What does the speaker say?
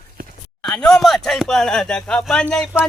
આનો મથઈ પણ ખબર નહીં પણ.